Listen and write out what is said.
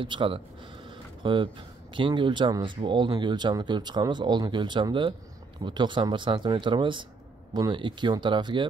Chiqadi. Xo'p, keyingi o'lchamimiz, bu oldingi o'lchamni ko'rib chiqamiz. Oldingi o'lchamda bu 91 santimetrimiz. Buni ikki yon tarafiga.